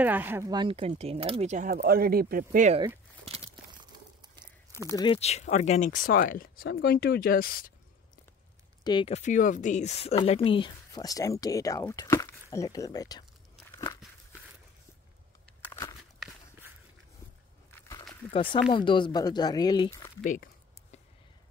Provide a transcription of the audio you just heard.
I have one container which I have already prepared with rich organic soil. So I'm going to just take a few of these. Let me first empty it out a little bit, because some of those bulbs are really big.